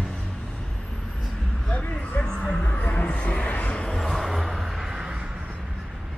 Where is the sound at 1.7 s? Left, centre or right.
Left.